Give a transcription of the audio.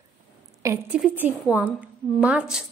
Activity 1. Match.